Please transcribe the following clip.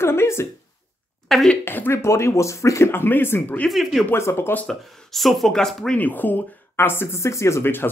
Amazing. Everybody was freaking amazing, bro. Even if your boy Zappacosta. So for Gasperini, who at 66 years of age has